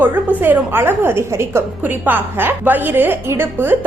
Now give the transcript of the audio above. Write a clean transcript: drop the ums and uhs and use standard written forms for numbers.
கொழுப்பு சேரும் அளவு அதிகரிக்கும். குறிப்பாக வயிறு, இடுப்பு,